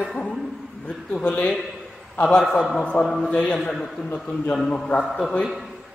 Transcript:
এরকম মৃত্যু হলে আবার কর্মফল অনুযায়ী আমরা নতুন নতুন জন্ম প্রাপ্ত হই।